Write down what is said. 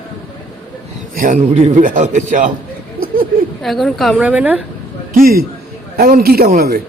এখন উড়ে বেড়াবে সব। এখন কামড়াবে না? কি এখন কি কামড়াবে?